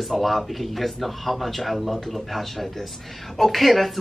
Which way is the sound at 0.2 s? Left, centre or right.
Centre.